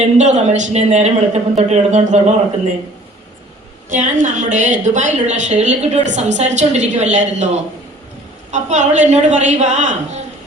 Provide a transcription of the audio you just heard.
എന്തോന്നാ മനുഷ്യനെ നേരം വെളുത്തപ്പം തൊട്ട് കിടന്നോണ്ട് തൊള്ള ഉറക്കുന്നേ? ഞാൻ നമ്മുടെ ദുബായിലുള്ള ഷേർലിക്കുട്ടിയോട് സംസാരിച്ചോണ്ടിരിക്കുവല്ലായിരുന്നോ? അപ്പൊ അവൾ എന്നോട് പറയുവാ,